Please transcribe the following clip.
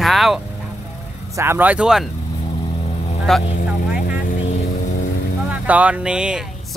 ช้า300ถ้วน ตอนนี้250 ตอนนี้